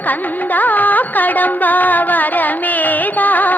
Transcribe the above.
கந்தா கடம்பா வரமேதா.